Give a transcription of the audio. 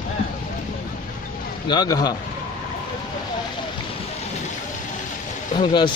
Gaagaha halkaas.